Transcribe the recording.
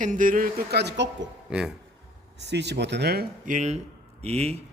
핸들을 끝까지 꺾고 예. 스위치 버튼을 1, 2,